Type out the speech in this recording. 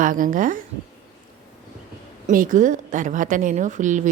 భాగంగా మీకు తర్వాత నేను ఫుల్.